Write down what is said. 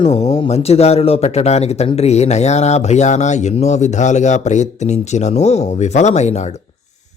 మంచి దారిలో పెట్టడానికి తండ్రి నయానా భయానా ఎన్నో విధాలుగా ప్రయత్నించినను విఫలమైనాడు.